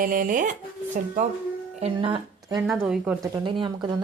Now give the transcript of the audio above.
ഇലയിൽ സ്വല്പം എണ്ണ തൂവി കൊടുത്തിട്ടുണ്ട്. ഇനി നമുക്കിതൊന്ന്